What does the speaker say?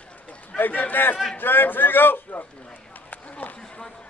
Hey, get nasty, James. Here you go.